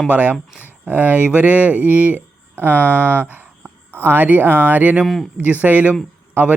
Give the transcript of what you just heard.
പറയാം. ഇവർ ഈ ആര്യനും ജിസേലും അവർ.